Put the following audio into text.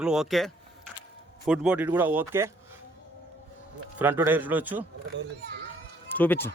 Okay. Foot board ఇది కూడా okay. Front tyre చూడవచ్చు, చూపించు.